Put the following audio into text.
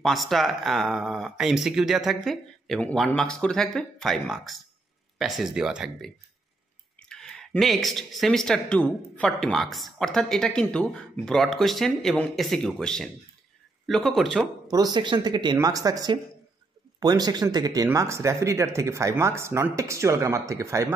5টা এমসিকিউ দেওয়া থাকবে এবং 1 মার্কস করে থাকবে, 5 মার্কস প্যাসেজ দেওয়া থাকবে। Next semester 2 40 marks, অর্থাৎ এটা কিন্তু ব্রড কোয়েশ্চেন এবং এসএকিউ কোয়েশ্চেন। লক্ষ্য করছো, প্রোজ সেকশন থেকে 10 মার্কস থাকছে, পোয়েম সেকশন থেকে 10 marks, rapid reader থেকে 5 মার্কস, নন টেক্সচুয়াল গ্রামার থেকে 5।